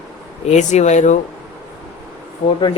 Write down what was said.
AC wire 420.